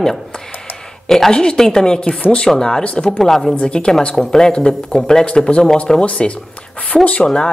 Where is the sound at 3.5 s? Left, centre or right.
Left.